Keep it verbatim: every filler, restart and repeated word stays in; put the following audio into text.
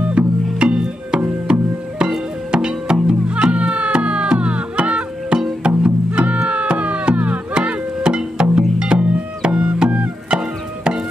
(no speech)